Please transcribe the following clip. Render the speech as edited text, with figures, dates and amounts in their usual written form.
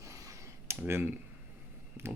Він, ну,